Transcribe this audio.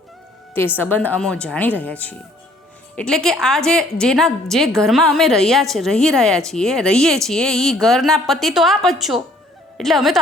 તે સંબંધ અમો જાણી રહ્યા છીએ. એટલે કે આ જે ઘરમાં અમે રહીએ છીએ, એ ઘરના પતિ તો આપ જ છો, એટલે અમે તો.